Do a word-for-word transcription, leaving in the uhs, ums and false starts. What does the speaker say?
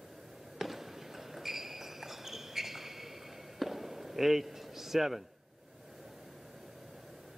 Eight, seven.